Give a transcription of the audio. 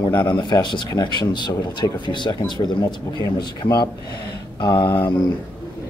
We're not on the fastest connection, so it'll take a few seconds for the multiple cameras to come up.